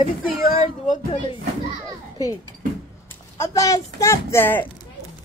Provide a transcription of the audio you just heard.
Let me see yours. What color is yours? Pink. I better stop that.